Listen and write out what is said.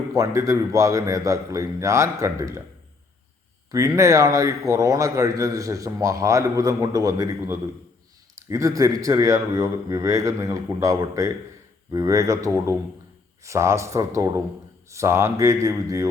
പണ്ഡിത വിഭാഗ നേതാക്കളെയും ഞാൻ കണ്ടില്ല. പിന്നെയാണ് ഈ കൊറോണ കഴിഞ്ഞതിന് ശേഷം മഹാത്ഭുതം കൊണ്ട് വന്നിരിക്കുന്നത്. ഇത് തിരിച്ചറിയാൻ വിവേകം നിങ്ങൾക്കുണ്ടാവട്ടെ. വിവേകത്തോടും ശാസ്ത്രത്തോടും സാങ്കേതിക വിദ്യയോടും.